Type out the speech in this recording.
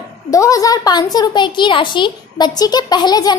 2500 रुपए की राशि बच्ची के पहले जन्म।